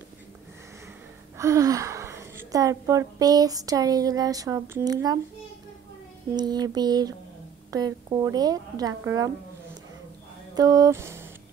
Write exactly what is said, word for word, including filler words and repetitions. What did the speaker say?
তারপর পেস্ট আর এগুলা সব নিলাম, নিয়ে বের টের করে রাখলাম। তো।